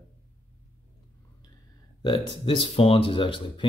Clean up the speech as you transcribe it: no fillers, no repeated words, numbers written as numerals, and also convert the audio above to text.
That this font is actually